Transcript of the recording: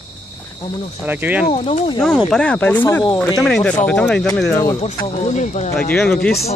Vámonos. Para que vean. No, no voy a No, pará, para alumbrar. Favor, Préstame la linterna, préstame la linterna y te la devuelvo. Por favor. Para que vean lo que es.